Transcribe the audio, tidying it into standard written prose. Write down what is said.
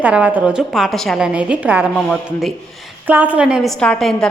తర్వాత రోజు పాఠశాల అనేది ప్రారంభమవుతుంది. క్లాసులు అనేవి స్టార్ట్ అయిన.